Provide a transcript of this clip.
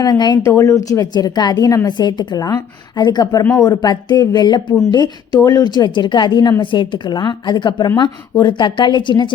வெங்காயம் தோல் உரித்து வச்சுருக்கேன், அதையும் நம்ம சேர்த்துக்கலாம். அதுக்கப்புறமா ஒரு 10 வெள்ளை பூண்டு தோல் உரித்து வச்சுருக்கேன், அதையும் நம்ம சேர்த்துக்கலாம். அதுக்கப்புறமா ஒரு தக்காளி சின்ன